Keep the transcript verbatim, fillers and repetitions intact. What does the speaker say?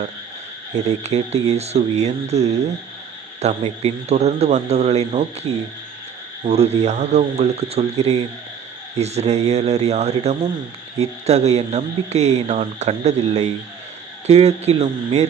இதை கேட்டு இயேசு வியந்து தம்மை பின்தொடர்ந்து வந்தவர்களை நோக்கி, உறுதியாக உங்களுக்கு சொல்கிறேன், இஸ்ரேலர் யாரிடமும் இத்தகைய நம்பிக்கையை நான் கண்டதில்லை. கிழக்கிலும் மேற்கிலும்.